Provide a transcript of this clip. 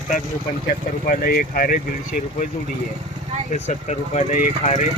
हे 75 रुपयाला एक हार आहे, 150 रुपये जोडी आहे. हे 70 रुपयाला एक हार आहे.